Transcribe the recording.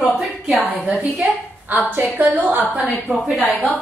Profit क्या आएगा, ठीक है। आप चेक कर लो, आपका नेट प्रॉफिट आएगा।